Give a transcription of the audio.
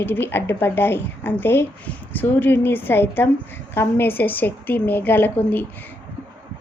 అడ్డుపడ్డాయి. అంతే, సూర్యుడిని సైతం కమ్మేసే శక్తి మేఘాలకుంది.